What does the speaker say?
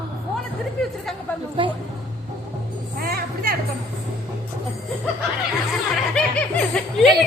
போனை திருப்பி வச்சிருக்காங்க பாருங்க. அப்படிதான் எடுக்கணும்.